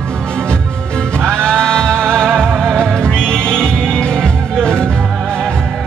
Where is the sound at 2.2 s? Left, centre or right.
Right.